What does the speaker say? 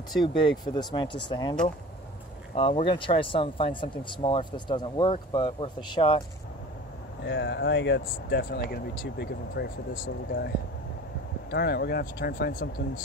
Too big for this mantis to handle. We're gonna try find something smaller if this doesn't work, but worth a shot. Yeah, I think that's definitely gonna be too big of a prey for this little guy. Darn it, we're gonna have to try and find something